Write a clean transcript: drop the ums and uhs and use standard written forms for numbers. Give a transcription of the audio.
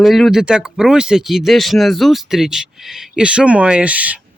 Але люди так просять, йдеш на зустріч, і що маєш?